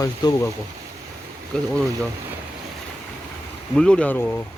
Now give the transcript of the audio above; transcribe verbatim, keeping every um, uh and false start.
더워갖고. 그래서 오늘 이제 물놀이 하러.